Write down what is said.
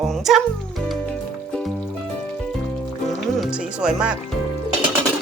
องช้ำ สีสวยมาก